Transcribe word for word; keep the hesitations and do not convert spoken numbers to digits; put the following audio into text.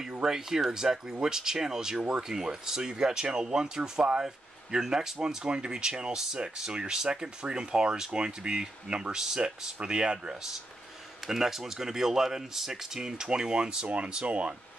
You right here exactly which channels you're working with. So you've got channel one through five. Your next one's going to be channel six. So your second FreedomPower is going to be number six for the address. The next one's going to be eleven, sixteen, twenty-one, so on and so on.